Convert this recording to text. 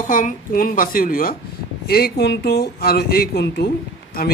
সম কোণ বাছি উলিওৱা। এই কোণটো আৰু এই কোণটো আমি।